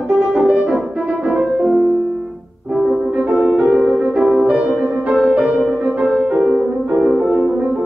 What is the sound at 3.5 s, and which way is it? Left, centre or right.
Music, centre.